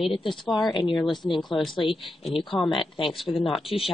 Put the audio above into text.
Made it this far and you're listening closely and you comment. Thanks for the not too shabby.